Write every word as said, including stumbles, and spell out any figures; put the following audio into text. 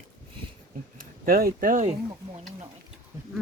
เต้ยเต้ย ผมหมกหมวงนิดหน่อย